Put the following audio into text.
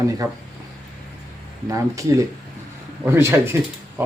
นี่ครับ น้ำขี้เหล็ก ไม่ใช่ที่ขอ